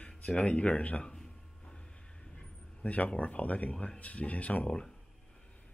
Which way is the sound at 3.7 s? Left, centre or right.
Centre.